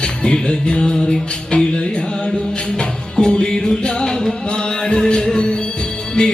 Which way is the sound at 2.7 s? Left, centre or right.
Left.